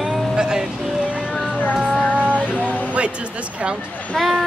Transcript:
Wait, does this count?